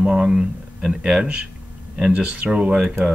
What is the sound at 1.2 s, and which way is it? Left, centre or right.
Speech, right.